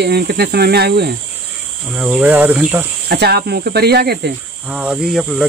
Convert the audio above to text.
कितने समय में आए हुए हैं? हमें हो गया आध घंटा। अच्छा, आप मौके पर ही आ गए थे? हाँ, अभी अब।